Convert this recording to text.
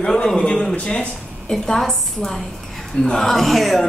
Girl name, you giving him a chance? If that's like... No. Hell.